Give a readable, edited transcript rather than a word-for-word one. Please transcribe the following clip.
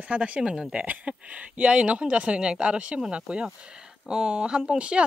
사다 심었는데 이 아이는 혼자서 그냥 따로 심어놨고요. 한 봉 씨앗.